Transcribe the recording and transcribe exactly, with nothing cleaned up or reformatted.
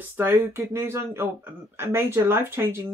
Bestow good news on, or a major life-changing